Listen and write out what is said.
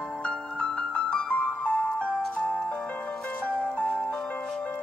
(no speech)